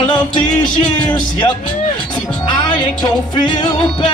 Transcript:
Of these years, yep. See, I ain't gonna feel bad.